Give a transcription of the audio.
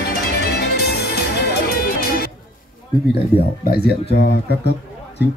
Quý vị đại biểu đại diện cho các cấp chính.